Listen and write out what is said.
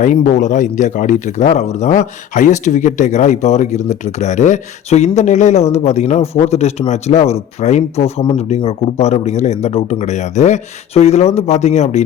Prime பவுலராக இந்தியாவுக்கு ஆடிட்டு இருக்கிறார். அவர் தான் ஹையஸ்ட் விக்கெட் டேக்கராக இப்போ வரைக்கும் இருந்துட்டு இருக்கிறாரு. ஸோ இந்த நிலையில் வந்து பார்த்தீங்கன்னா ஃபோர்த் டெஸ்ட் மேட்ச்சில் அவர் பிரைம் பெர்ஃபார்மன்ஸ் அப்படிங்கிற கொடுப்பாரு அப்படிங்கிறதுல எந்த டவுட்டும் கிடையாது. ஸோ இதில் வந்து பார்த்தீங்க அப்படின்னா